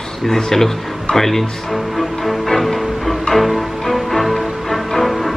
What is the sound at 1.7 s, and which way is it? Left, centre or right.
Music, centre.